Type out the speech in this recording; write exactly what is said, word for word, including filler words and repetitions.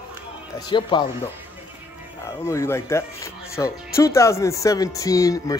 That's your problem though. I don't know you like that. So two thousand seventeen Mercedes.